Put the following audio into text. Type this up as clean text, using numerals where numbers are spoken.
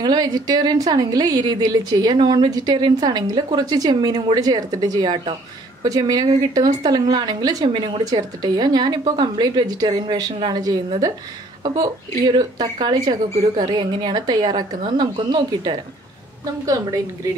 നിങ്ങൾ വെജിറ്റേറിയൻസ് ആണെങ്കിൽ ഈ രീതിയിൽ ചെയ്യുക, നോൺ വെജിറ്റേറിയൻസ് ആണെങ്കിൽ കുറച്ച് ചെമ്മീനും കൂടി ചേർത്തിട്ട് ചെയ്യാം കേട്ടോ. അപ്പോൾ ചെമ്മീനൊക്കെ കിട്ടുന്ന സ്ഥലങ്ങളാണെങ്കിൽ ചെമ്മീനും കൂടി ചേർത്തിട്ട് ചെയ്യുക. ഞാനിപ്പോൾ കംപ്ലീറ്റ് വെജിറ്റേറിയൻ വേർഷനിലാണ് ചെയ്യുന്നത്. അപ്പോൾ ഈ ഒരു തക്കാളി ചക്കക്കുരു കറി എങ്ങനെയാണ് തയ്യാറാക്കുന്നത് നമുക്കൊന്ന് നോക്കിയിട്ട് വരാം. നമുക്ക് നമ്മുടെ